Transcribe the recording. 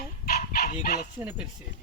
Regolazione per sedi.